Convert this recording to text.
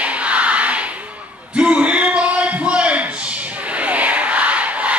Do hereby pledge.